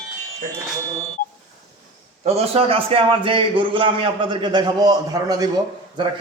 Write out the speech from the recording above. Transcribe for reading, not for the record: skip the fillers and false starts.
তো দর্শক, আজকে আমার যে গরুগুলো আমি আপনাদেরকে দেখাবো, ধারণা দিব, যারা।